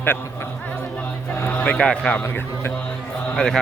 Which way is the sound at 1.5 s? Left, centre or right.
Centre.